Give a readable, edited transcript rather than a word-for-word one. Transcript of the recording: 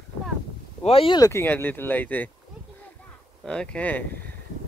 Why are you looking at little lady? Looking at that. Okay.